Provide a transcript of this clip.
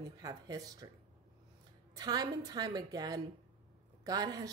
You have history. Time and time again, God has